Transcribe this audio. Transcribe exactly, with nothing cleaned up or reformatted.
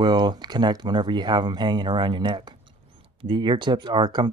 Will connect whenever you have them hanging around your neck. The ear tips are comfortable.